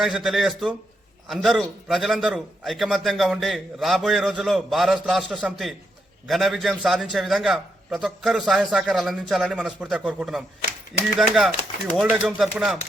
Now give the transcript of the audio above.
తెలియజేస్తూ అందరూ ప్రజలందరూ ఐకమత్యంగా ఉండి రాబోయే రోజుల్లో భారత రాష్ట్ర సమితి ఘన విజయం సాధించే విధంగా ప్రతి ఒక్కరూ సహాయ సహకారాలు అందించాలని మనస్ఫూర్తిగా కోరుకుంటున్నాం. ఈ విధంగా ఈ old age home తరఫున.